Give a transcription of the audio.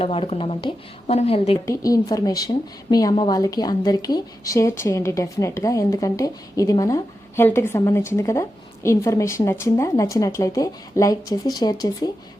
వాడుకున్నామంటే మనం హెల్తీ. ఈ ఇన్ఫర్మేషన్ మీ అమ్మ వాళ్ళకి అందరికీ షేర్ చేయండి డెఫినెట్గా, ఎందుకంటే ఇది మన హెల్త్కి సంబంధించింది కదా. ఈ ఇన్ఫర్మేషన్ నచ్చిందా? నచ్చినట్లయితే లైక్ చేసి, షేర్ చేసి.